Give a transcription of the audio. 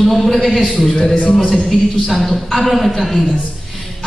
Nombre de Jesús te decimos, Espíritu Santo, habla nuestras vidas.